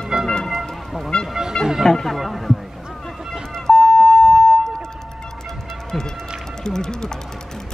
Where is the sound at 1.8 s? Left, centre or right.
Centre.